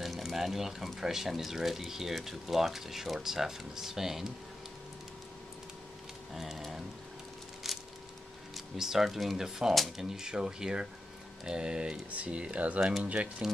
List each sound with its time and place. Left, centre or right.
0.2 s speech: centre
6.3 s speech: centre
7.7 s a sound: centre
8.5 s speech: centre; by 13.3 s right